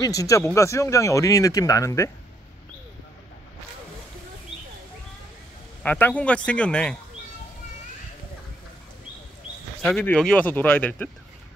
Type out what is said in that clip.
여긴 진짜 뭔가 수영장이 어린이 느낌 나는데? 아, 땅콩같이 생겼네. 자기도 여기 와서 놀아야 될 듯?